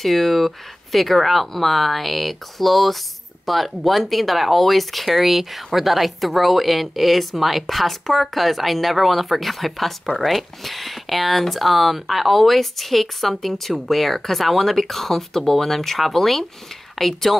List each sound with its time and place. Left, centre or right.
0.0 s speech: centre